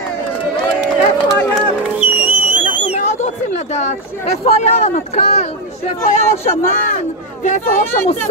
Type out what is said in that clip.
איפה היה? אנחנו מאוד רוצים לדעת איפה היה הרמטכ"ל, ואיפה היה ראש אמ"ן, ואיפה ראש המוסד.